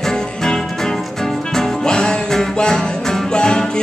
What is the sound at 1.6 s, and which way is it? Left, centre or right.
Music, centre.